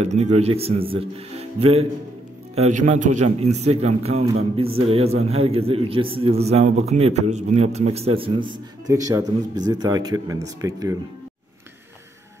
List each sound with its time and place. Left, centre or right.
0.0 s a man's voice: right